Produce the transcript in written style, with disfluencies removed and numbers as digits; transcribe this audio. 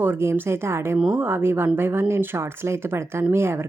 4 games అయితే ఆడాము. అవి one by one నేను షార్ట్స్లో అయితే పెడతాను. మీ ఎవరికి.